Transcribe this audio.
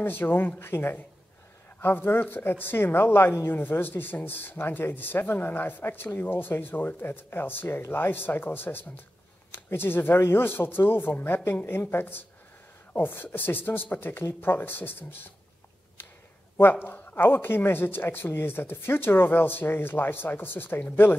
Name is Jeroen Giné. I've worked at CML Leiden University since 1987, and I've actually also worked at LCA, Life Cycle Assessment, which is a very useful tool for mapping impacts of systems, particularly product systems. Well, our key message actually is that the future of LCA is life cycle sustainability.